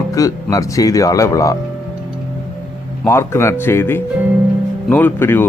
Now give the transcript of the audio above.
மாற்கு நற்செய்தியாளர் விழா. மாற்கு நற்செய்தி நூல் பிரிவு.